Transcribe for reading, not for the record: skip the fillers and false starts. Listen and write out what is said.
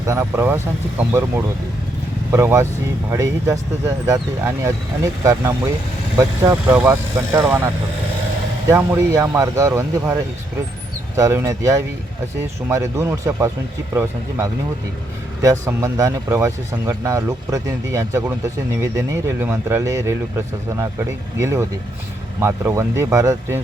करताना प्रवाशांची कंबरमोड होते. प्रवासी भाडेही जास्त जाते आणि अनेक कारणामुळे बसचा प्रवास कंटाळवाणा ठरतो. त्यामुळे या मार्गावर वंदे भारत एक्सप्रेस चालविण्यात यावी, असे सुमारे 2 वर्षापासूनची प्रवाशांची मागणी होती. त्या संबंधाने प्रवासी संघटना, लोकप्रतिनिधी यांच्याकडून तसेच निवेदनही रेल्वे मंत्रालय, रेल्वे प्रशासनाकडे गेले होते. मात्र वंदे भारत ट्रेन.